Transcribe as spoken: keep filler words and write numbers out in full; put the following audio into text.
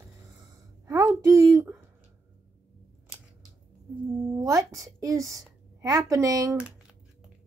How do you... What is happening?